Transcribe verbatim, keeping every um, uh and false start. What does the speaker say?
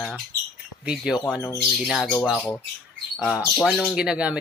Video kung anong ginagawa ko, uh, kung anong ginagamit.